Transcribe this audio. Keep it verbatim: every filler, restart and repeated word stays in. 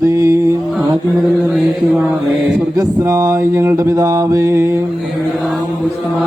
ആദ്യം മുതൽ എന്നേക്കും ആമേൻ. സ്വർഗസ്ഥനായ ഞങ്ങളുടെ പിതാവേ, അങ്ങയുടെ നാമം.